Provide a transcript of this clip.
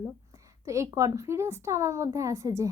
তো এই কনফিডেন্সটা আমার মধ্যে আছে যে।